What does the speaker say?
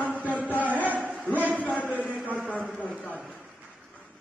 करता है, रोजगार देने का काम करता है।